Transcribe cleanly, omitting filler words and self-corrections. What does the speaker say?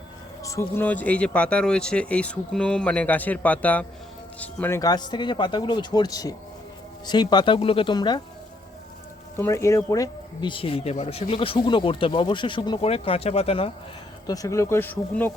শুকনো এই যে পাতা রয়েছে, এই শুকনো মানে গাছের পাতা, মানে গাছ থেকে যে পাতাগুলো ঝরছে সেই পাতাগুলোকে তোমরা এর ওপরে বিছিয়ে দিতে পারো। সেগুলোকে শুকনো করতে হবে, অবশ্যই শুকনো করে, কাঁচা পাতা না। তো সেগুলোকে শুকনো।